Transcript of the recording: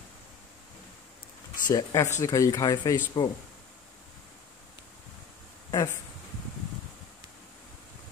写 F 是可以开 Facebook。F。